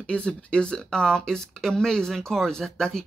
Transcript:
Is amazing cards that he